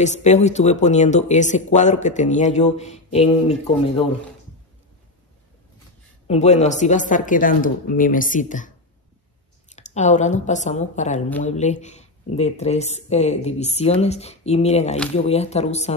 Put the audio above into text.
Espejo y estuve poniendo ese cuadro que tenía yo en mi comedor. Bueno, así va a estar quedando mi mesita. Ahora nos pasamos para el mueble de tres divisiones y miren, ahí yo voy a estar usando.